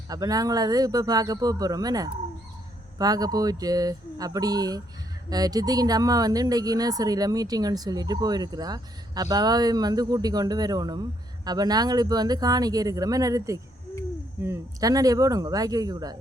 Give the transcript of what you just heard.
அப்போ நாங்கள் அது இப்போ பார்க்க போக போகிறோம். என்ன பார்க்க போயிட்டு அப்படி ரித்திக்கின்ற அம்மா வந்து இன்றைக்கு நர்சரியில் மீட்டிங்குன்னு சொல்லிட்டு போயிருக்கிறா. அப்போ அவாவையும் வந்து கூட்டி கொண்டு வரணும். அப்போ நாங்கள் இப்போ வந்து காணிக்க இருக்கிறோம். என்ன ரித்திக்? கண்ணாடியை போடுங்க, பாக்கி வைக்கக்கூடாது.